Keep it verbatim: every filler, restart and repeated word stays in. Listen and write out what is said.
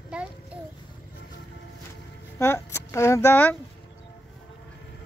Hă, dan.